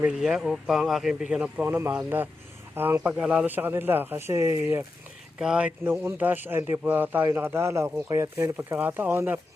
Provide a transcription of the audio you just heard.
Pamilya upang aking bigyan ng puwang naman na ang pag-alala sa kanila kasi kahit nung undas ay hindi pa tayo nakadalaw, kung kaya't ngayon pagkakataon.